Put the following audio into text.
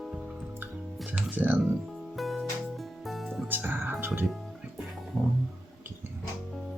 짜잔. 자, 조립했고, 여기.